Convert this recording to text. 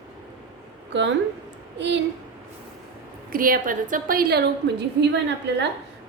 Come in. क्रियापदाचं पहिलं रूप म्हणजे V1 आपल्याला.